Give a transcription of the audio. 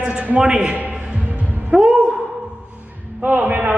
Of 20. Woo! Oh man, that